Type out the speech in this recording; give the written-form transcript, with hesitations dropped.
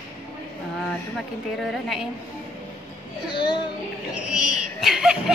Ah, tu makin terror dah Naim.